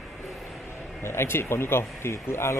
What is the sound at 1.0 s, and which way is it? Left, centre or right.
Speech, left.